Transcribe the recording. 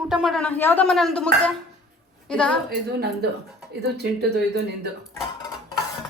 ಊಟ ಮಾಡೋಣ. ಯಾವ್ದಮ್ಮ ನಂದು ಮುದ್ದೆ ಇದಾ? ಇದು ನಂದು, ಇದು ಚಿಂಟುದು, ಇದು ನಿಂದು.